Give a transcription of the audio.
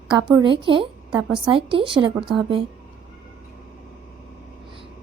কাপড় রেখে তারপর সাইডটি সেলাই করতে হবে।